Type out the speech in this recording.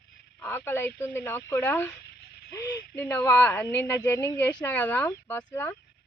ఆకలి అవుతుంది నాకు కూడా. నిన్న జర్నీ చేసిన కదా బస్సులో.